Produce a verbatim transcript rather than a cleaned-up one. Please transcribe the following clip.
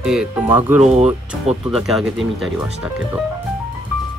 えっと、マグロをちょこっとだけ揚げてみたりはしたけど。